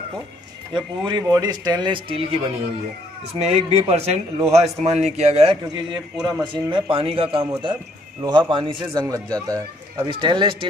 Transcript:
आपको ये पूरी body stainless steel की बनी हुई है, इसमें एक भी परसेंट लोहा इस्तेमाल नहीं किया गया है, क्योंकि ये पूरा मशीन में पानी का काम होता है, लोहा पानी से जंग लग जाता है। अब स्टेनलेस स्टील।